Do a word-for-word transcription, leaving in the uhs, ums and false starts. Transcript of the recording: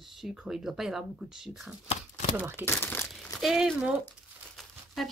Sucre, il ne doit pas y avoir beaucoup de sucre, hein. C'est pas marqué. Et mon